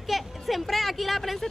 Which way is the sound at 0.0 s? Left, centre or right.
Centre.